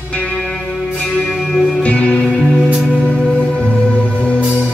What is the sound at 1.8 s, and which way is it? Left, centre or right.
Music, left.